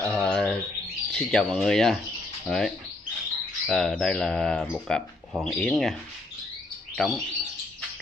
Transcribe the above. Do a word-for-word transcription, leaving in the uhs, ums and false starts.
À, xin chào mọi người nha. Đấy. À, đây là một cặp hoàng yến nha, trống.